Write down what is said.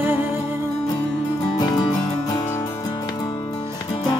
Da.